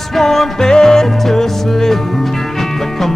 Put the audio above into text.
Warm bed to sleep. But come.